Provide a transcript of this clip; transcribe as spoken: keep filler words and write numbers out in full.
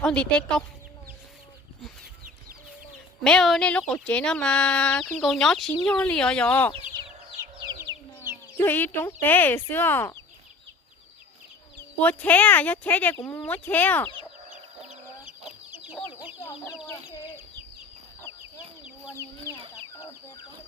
Ông đi tê câu. Mẹ ơi, nên lúc cổ chế nó mà không có nhỏ chín nhỏ liền rồi. Chơi trong tê xưa. Bùa chế à, do chế đây cũng muốn chế à.